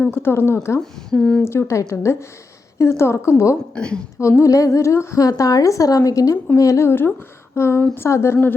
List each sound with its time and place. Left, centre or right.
0.2 s speech: left
1.1 s speech: centre
1.5 s speech: left
1.8 s a woman's voice: left
2.7 s a woman's voice: left
3.8 s speech: centre
4.2 s a woman's voice: left